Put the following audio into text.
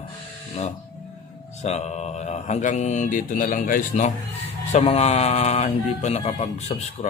No? So hanggang dito na lang guys, no. Sa mga hindi pa nakapag-subscribe.